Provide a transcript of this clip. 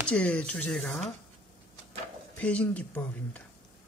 번째 주제가 phasing 기법입니다.